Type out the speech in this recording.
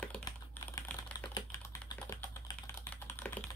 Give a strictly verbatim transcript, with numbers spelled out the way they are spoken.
(no speech)